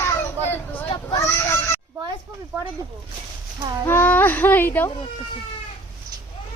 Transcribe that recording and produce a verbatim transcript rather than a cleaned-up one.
Stop করো, stop. বয়স কবি পরে দিব। হ্যাঁ, এই দাও।